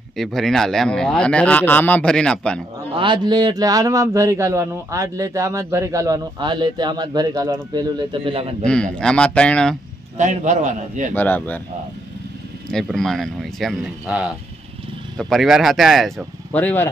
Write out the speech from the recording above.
એ ભરીને આલે એમને. અને આમાં ભરીને આપવાનું. આજ લે એટલે આમાં ભરી કાઢવાનું, આજ લે તે આમાં જ ભરી કાઢવાનું, આ લે તે આમાં જ ભરી કાઢવાનું, પેલું લે તે પેલામાં જ ભરી કાઢવાનું. આમાં ત્રણ ત્રણ ભરવાના છે. બરાબર. એ પ્રમાણે હોય છે એમને. હા. તો પરિવાર સાથે આયા છો? પરિવાર.